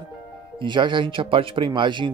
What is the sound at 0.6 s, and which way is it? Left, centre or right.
Speech, right.